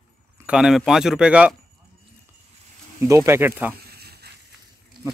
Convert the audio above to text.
खाने में 5 रुपये का 2 पैकेट था।